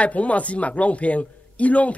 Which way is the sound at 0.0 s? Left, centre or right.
Left.